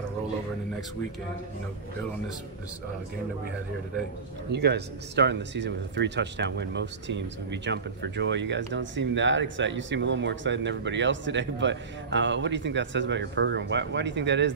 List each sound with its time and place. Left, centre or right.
4.5 s speech: right